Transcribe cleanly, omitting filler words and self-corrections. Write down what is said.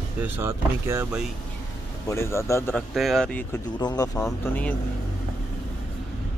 ये साथ में क्या है भाई, बड़े ज़्यादा दरख्त है यार, ये खजूरों का फार्म तो नहीं है कोई?